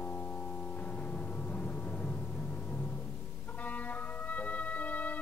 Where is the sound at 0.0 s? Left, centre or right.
Left.